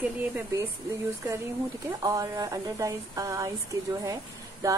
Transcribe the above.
के लिए मैं बेस यूज़ कर रही हूँ, ठीक है। और अंडर आइज के जो है।